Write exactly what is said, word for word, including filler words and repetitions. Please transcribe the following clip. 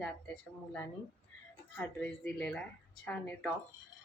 आत्याच्या मुलांनी हा ड्रेस दिलेला आहे. छान आहे टॉप.